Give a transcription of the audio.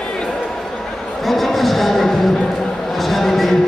Falta uma chave aqui, a chave dele.